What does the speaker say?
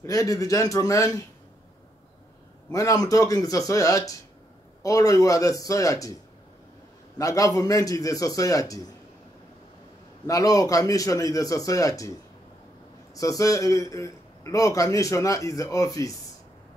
Ladies and gentlemen, when I'm talking society, all you are the society. Na government is a society. Na law commissioner is a society. Law commissioner is the office.